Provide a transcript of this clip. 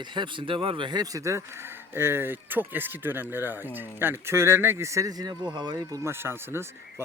Hepsinde var ve hepsi de çok eski dönemlere ait. Yani köylerine gitseniz yine bu havayı bulma şansınız var.